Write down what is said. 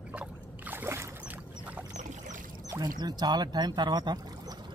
చూడండి ఫ్రెండ్స్, చాలా టైం తర్వాత.